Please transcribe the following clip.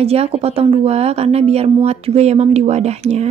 Aja aku potong dua karena biar muat juga ya Mam di wadahnya.